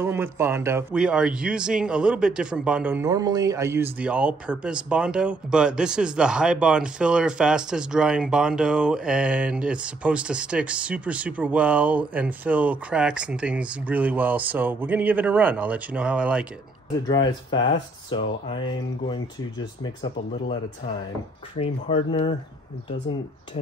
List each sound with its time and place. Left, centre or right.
0.0 s a man's voice: centre
17.1 s speech: centre
19.8 s speech: centre
21.5 s speech: left